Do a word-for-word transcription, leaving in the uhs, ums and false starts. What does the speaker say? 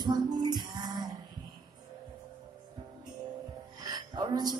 状态，当然。